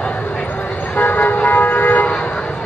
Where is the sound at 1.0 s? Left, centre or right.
Left.